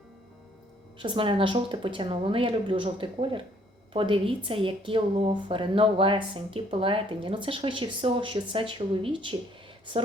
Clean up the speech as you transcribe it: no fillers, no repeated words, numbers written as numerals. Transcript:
Щось мене на жовте потягнуло. Ну, я люблю жовтий колір. Подивіться, які лофери, новесенькі, плетені. Ну, це швидше всього, що це чоловічі.